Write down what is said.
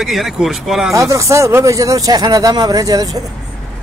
Aka, yana ko'rishib qolamiz. Taqdir qilsa, любой joyda, choyxonadami, bir joyda.